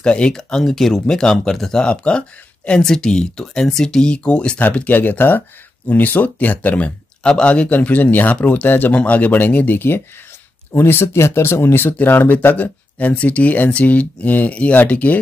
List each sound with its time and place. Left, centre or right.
0.0 s speech: centre
4.6 s speech: left